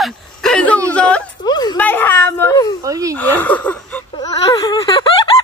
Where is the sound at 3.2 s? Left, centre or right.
Centre.